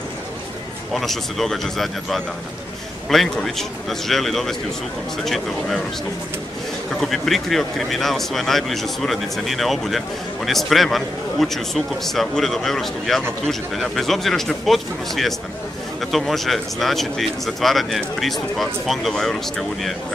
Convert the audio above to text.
Ono što se događa zadnja dva dana. Plenković nas želi dovesti u sukob sa čitavom Europskom unijom. Kako bi prikrio kriminal svoje najbliže suradnice Nine Obuljen, on je spreman ući u sukob sa Uredom Europskog javnog tužitelja, bez obzira što je potpuno svjestan da to može značiti zatvaranje pristupa fondova Europske unije.